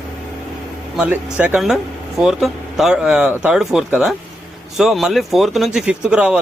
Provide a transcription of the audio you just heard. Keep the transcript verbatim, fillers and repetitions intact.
మళ్ళీ second, fourth, third third fourth కదా. So మళ్ళీ ఫోర్త్ నుంచి ఫిఫ్త్కి రావాలి.